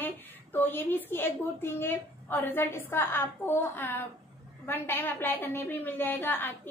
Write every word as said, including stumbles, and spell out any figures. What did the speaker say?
तो ये भी इसकी एक गुड थिंग है और रिजल्ट इसका आपको one time apply करने पे मिल जाएगा। आपकी।